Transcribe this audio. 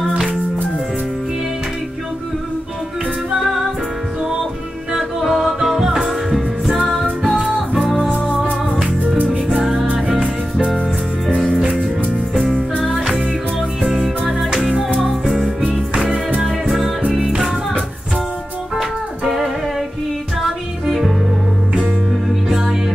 結局僕はそんなことを何度も繰り返し、最後には何も見つけられないままここまで来た道を振り返。